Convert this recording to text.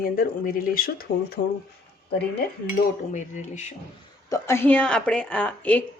અંદર ઉમેરી લઈશું, થોડું થોડું કરીને લોટ ઉમેરી લઈશું. તો અહીંયા આપણે આ એક